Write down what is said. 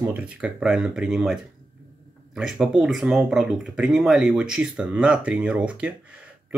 Смотрите, как правильно принимать. Значит, по поводу самого продукта. Принимали его чисто на тренировке.